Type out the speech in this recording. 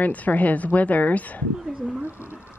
For his withers. Oh, there's a mark on it.